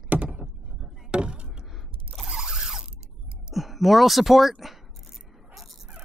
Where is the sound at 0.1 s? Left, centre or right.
Right.